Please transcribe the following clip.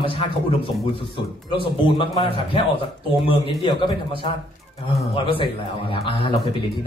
รมชาติเขาอุดมสมบูรณ์สุด อุดมสมบูรณ์มากๆครับแค่ออกจากตัวเมืองนิดเดียวก็เป็นธรรมชาติ 100%แล้ว ๆแล้วเราเคยไปเรียนที่